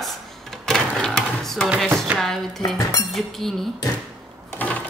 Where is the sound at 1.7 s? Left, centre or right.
Centre.